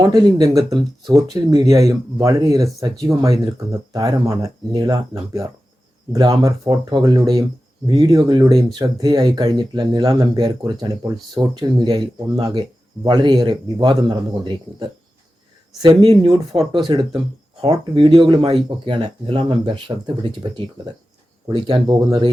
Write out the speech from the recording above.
Modelling രംഗത്തും social മീഡിയയിലും വളരെയേറെ സജീവമായി നിൽക്കുന്ന താരമാണ് നിള നമ്പ്യാർ. ഗ്ലാമർ ഫോട്ടോകളിലൂടെയും വീഡിയോകളിലൂടെയും ശ്രദ്ധേയായി കഴിഞ്ഞിട്ടുള്ള നിള നമ്പ്യാരെക്കുറിച്ചാണ് ഇപ്പോൾ സോഷ്യൽ മീഡിയയിൽ ഒന്നാകെ വളരെയേറെ വിവാദം നടന്നുകൊണ്ടിരിക്കുന്നത്. Semi nude photos എടുത്തും ഹോട്ട് വീഡിയോകളുമായി ഒക്കെയാണ് നിള നമ്പ്യാർ ശ്രദ്ധ പിടിച്ചു പറ്റിയിട്ടുള്ളത്. കുളിക്കാൻ പോകുന്ന.